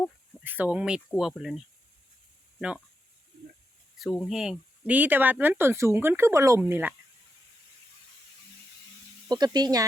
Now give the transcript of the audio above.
2 เมตรกว่าพุ่นแล้วนี่ เนาะ สูงแฮง ดีแต่ว่ามันต้นสูงก็คือบ่ล้มนี่ล่ะ ปกติหญ้า